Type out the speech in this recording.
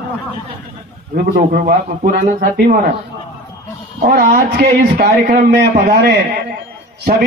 डोकरो बाप पुराना साथी हमारा। और आज के इस कार्यक्रम में पधारे सभी।